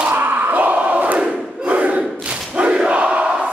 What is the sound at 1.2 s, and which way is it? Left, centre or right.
Crowd, centre.